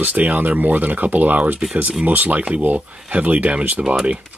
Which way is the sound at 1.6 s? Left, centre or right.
Right.